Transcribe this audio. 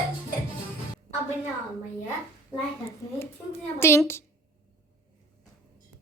Abone olmayı, like atmayı, tintine Dink.